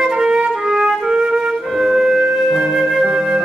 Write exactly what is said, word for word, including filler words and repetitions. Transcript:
(no speech)